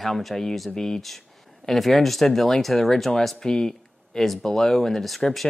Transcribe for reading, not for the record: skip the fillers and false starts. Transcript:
How much I use of each. And if you're interested, the link to the original recipe is below in the description.